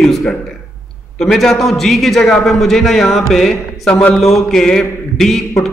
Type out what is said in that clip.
Use करते हैं। तो मैं चाहता हूं जी की जगह पे मुझे ना यहाँ पे समझ लो कि डी पुट।